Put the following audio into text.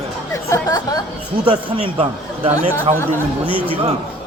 수다 3인방, 그 다음에 가운데 있는 분이 지금.